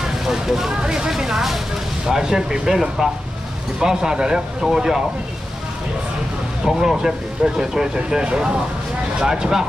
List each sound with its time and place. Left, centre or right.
0.0 s speech: centre
6.6 s speech: centre